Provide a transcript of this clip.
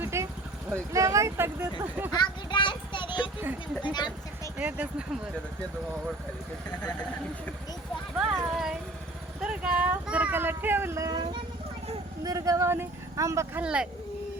कुठे लय वैताग देतो. अगं, डान्स तर एकच नंबर आमच्यापेक्षा. एकच नंबर. बाय दुर्गा. दुर्गाला ठेवलं. दुर्गा भावाने आंबा खाल्लाय.